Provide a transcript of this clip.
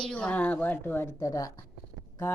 ആ, പാട്ട് പാടിത്തരാം.